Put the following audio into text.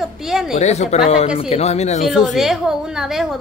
Tiene. Por eso, pero que no se mire si lo dejo una vez o